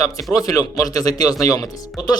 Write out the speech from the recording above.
Шапці профілю, можете зайти ознайомитись. Отож,